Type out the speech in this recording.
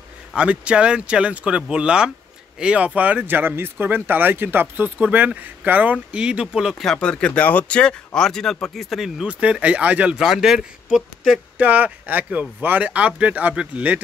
আমি চ্যালেঞ্জ করে বললাম, এই অফার যারা মিস করবেন তারাই কিন্তু আফসোস করবেন, কারণ ঈদ উপলক্ষে আপনাদেরকে দেওয়া হচ্ছে অরিজিনাল পাকিস্তানি নুরসের এই আইজাল ব্র্যান্ডের প্রত্যেকটা একেবারে আপডেট।